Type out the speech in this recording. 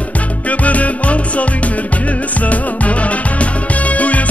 Կբերեմ ալ ծաղիկներ քեզ համար։ Դու ես։